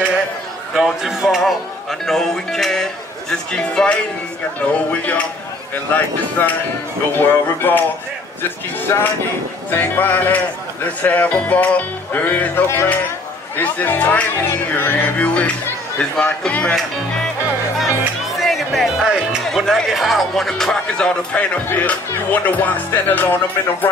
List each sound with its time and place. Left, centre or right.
0.7 s a man's voice: centre
5.9 s music: left
12.6 s speech: left
13.6 s music: left
16.0 s speech: centre
18.4 s music: centre
19.4 s a man's voice: centre
21.6 s music: left